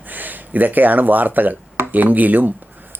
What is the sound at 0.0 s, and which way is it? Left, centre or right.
Speech, right.